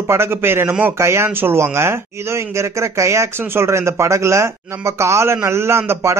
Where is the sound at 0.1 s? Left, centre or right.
Right.